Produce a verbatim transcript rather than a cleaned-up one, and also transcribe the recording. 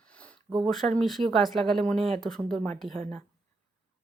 গোবর সার মিশিয়েও গাছ লাগালে মনে হয় এত সুন্দর মাটি হয় না।